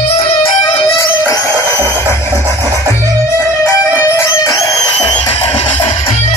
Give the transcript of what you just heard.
(no speech)